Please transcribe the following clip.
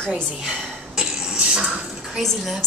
Crazy. Crazy loves.